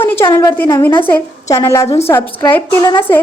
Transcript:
कोणी चॅनलवरती नवीन असेल, चॅनलला अजून सबस्क्राईब केलं नसेल.